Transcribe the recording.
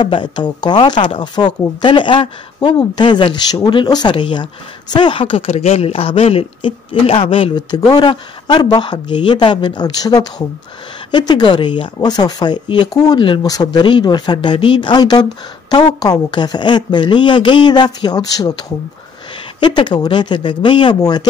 تتنبأ التوقعات عن آفاق ممتلئة وممتازة للشؤون الأسرية. سيحقق رجال الأعمال والتجارة أرباحا جيدة من أنشطتهم التجارية، وسوف يكون للمصدرين والفنانين أيضا توقع مكافآت مالية جيدة في أنشطتهم. التكونات النجمية مواتية.